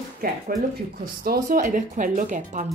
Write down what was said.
Che è quello più costoso ed è quello che è